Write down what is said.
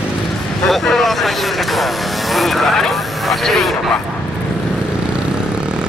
ここは最終セクション。いいか、あっちでいいのか。